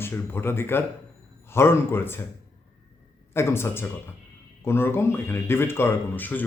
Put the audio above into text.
ভোটাধিকার হরণ করেছে। একদম সাচ্চা কথা, কোনো রকম এখানে ডিবেট করার কোনো সুযোগ।